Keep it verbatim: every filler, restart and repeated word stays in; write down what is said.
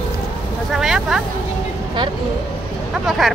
Masalahnya apa? Garpu. Apa garpu?